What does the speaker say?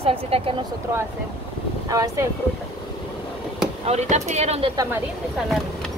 Salsita que nosotros hacemos a base de fruta. Ahorita pidieron de tamarindo y salami.